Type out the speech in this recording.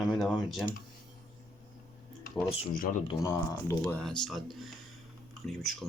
Oynamaya devam edeceğim. Bu arada sunucular da dolu yani, saat 12.30.